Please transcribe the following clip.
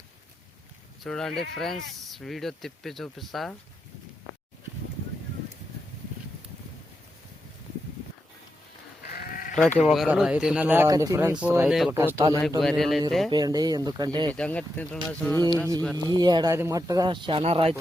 చూడండి friends, video తిప్పి చూపిస్తా. ప్రతి ఒక్క రైతు తినలేక చూడండి ఫ్రెండ్స్, రైతుల కష్టాలు ఏంటో మీరు గొర్రెలైతే నిరూపించండి. ఎందుకంటే ఈ విధంగా తింటున్నారు చూడండి ఫ్రెండ్స్ గొర్రెలు. ఈ ఏడాది మట్టుగా చాలా రైతు.